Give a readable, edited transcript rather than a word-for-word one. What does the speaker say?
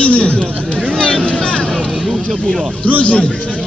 Друзі!